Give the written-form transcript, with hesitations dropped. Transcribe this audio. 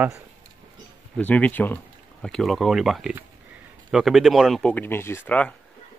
Março 2021. Aqui o local onde eu marquei. Eu acabei demorando um pouco de me registrar.